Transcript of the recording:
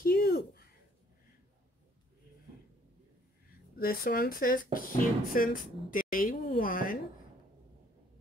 Cute. This one says cute since day one.